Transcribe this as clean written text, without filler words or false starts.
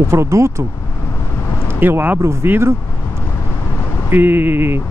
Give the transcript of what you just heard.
produto, eu abro o vidro e